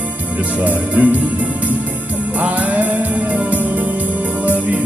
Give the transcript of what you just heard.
Yes, I do. I love you.